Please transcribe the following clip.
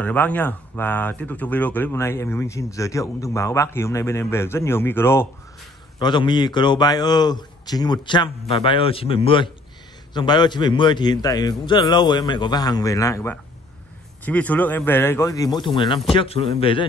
Các bác nhá. Và tiếp tục trong video clip hôm nay em Hiếu Minh xin giới thiệu cũng thông báo các bác thì hôm nay bên em về rất nhiều micro. Đó dòng micro Bayer 9100 và Bayer 970. Dòng Bayer 970 thì hiện tại cũng rất là lâu rồi em lại có hàng về lại các bạn. Chính vì số lượng em về đây có gì mỗi thùng này 5 chiếc, số lượng em về rất là